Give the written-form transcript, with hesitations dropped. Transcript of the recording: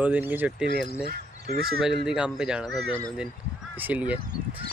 2 दिन की छुट्टी ली हमने, क्योंकि सुबह जल्दी काम पे जाना था दोनों दिन, इसीलिए।